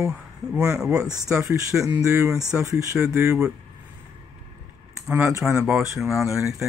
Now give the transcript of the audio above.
What stuff you shouldn't do and stuff you should do, but I'm not trying to boss you around or anything.